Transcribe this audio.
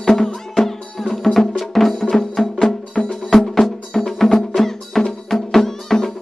(no speech)